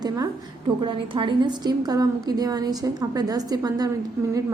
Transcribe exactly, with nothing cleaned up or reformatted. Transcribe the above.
તેમાં ઢોકળાની થાળીને સ્ટીમ કરવા મૂકી દેવાની છે. આપણે દસથી પંદર મિનિટ.